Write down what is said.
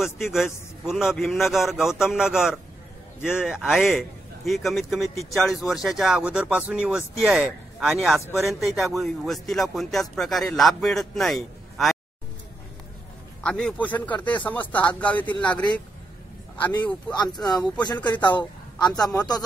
वस्ती पूर्ण भीमनगर, गौतमनगर जे आहे ही कमीत कमी 30-40 वर्षाच्या अगोदरपासून ही वस्ती आहे आणि आजपर्यंतही त्या वस्तीला कोणत्याच प्रकारे लाभ मिळत नाही. आम्ही उपोषण करते समस्त हातगाव येथील नागरिक आम्ही उपोषण करीत आहोत. आमचा महत्त्वाचा.